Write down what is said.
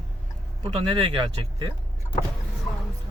Burada nereye gelecekti?